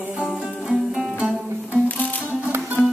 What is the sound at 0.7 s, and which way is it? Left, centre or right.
Music, centre.